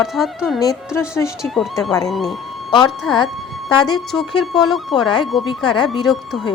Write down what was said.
যথার্থ নেত্র সৃষ্টি করতে পারেননি। অর্থাৎ তাদের চোখের পলক পড়ায় গোপিকারা বিরক্ত হয়ে।